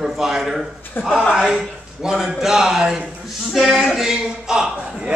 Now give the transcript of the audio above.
Provider. I want to die standing up.